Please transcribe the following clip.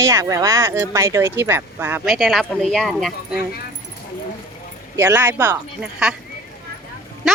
อยากแบบว่า เออไปโดยที่แบบว่าไม่ได้รับอนุญาตไงเออ เดี๋ยวไลน์บอกนะคะ